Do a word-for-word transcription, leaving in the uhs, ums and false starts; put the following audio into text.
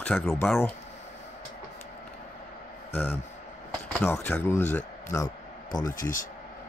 Octagonal barrel. Um, not octagonal, is it? No, apologies.